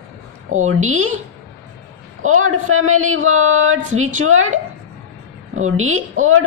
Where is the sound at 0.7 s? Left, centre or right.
Right.